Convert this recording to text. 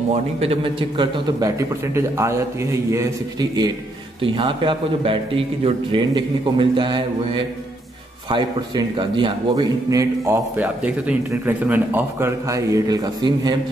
Morning पे जब मैं चेक करता हूँ तो बैटरी परसेंटेज आ जाती है, ये है 68। तो यहाँ पे आपको जो बैटरी की जो ड्रेन देखने को मिलता है वो है 5% का। जी हाँ, वो भी इंटरनेट ऑफ है। आप देख सकते हो इंटरनेट कनेक्शन मैंने ऑफ कर रखा है, एयरटेल का सिम है।